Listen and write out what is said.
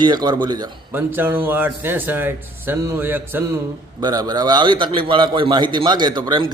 એકવાર બોલી જાઓ. 95863 96196. બરાબર. હવે આવી તકલીફવાળા કોઈ માહિતી માગે તો પ્રેમ.